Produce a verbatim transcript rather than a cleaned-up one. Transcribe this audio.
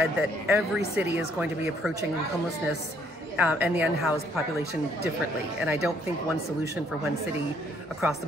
That every city is going to be approaching homelessness uh, and the unhoused population differently. And I don't think one solution for one city across the